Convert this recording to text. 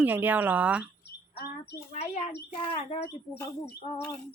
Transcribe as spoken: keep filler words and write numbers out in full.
อย่างเดียวเหรอ อ่าปลูกหลายอย่างจ้าเดี๋ยวจะปลูกผักบุ้งก่อน